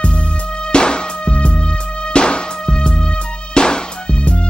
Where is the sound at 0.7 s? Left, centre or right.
Left.